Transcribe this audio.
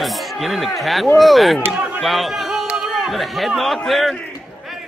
Skinning the cat. Whoa. Back well, is that a headlock there?